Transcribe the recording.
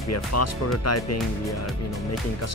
We are fast prototyping, we are making